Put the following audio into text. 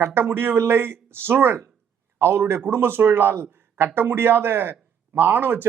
கட்ட முடியவில்லை சூழல், அவருடைய குடும்ப சூழலால் கட்ட முடியாத மாணவ.